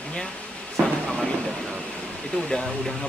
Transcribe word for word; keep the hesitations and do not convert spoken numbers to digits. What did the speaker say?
Sama Samarinda. Itu udah udah.